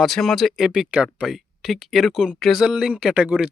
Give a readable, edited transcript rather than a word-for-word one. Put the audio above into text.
মাঝে মাঝে epic card পাই। ঠিক এরকম treasure link category.